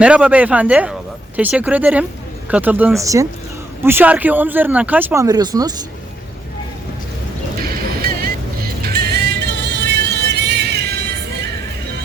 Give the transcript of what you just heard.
Merhaba beyefendi. Merhabalar. Teşekkür ederim katıldığınız için. Bu şarkıya 10 üzerinden kaç puan veriyorsunuz?